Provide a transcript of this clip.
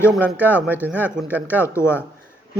ยกกำลัง9หมายถึง5คูณกัน 9 ตัว